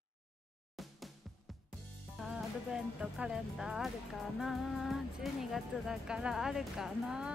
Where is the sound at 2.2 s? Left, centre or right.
Centre.